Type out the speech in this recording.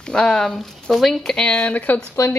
The link and the code Splendy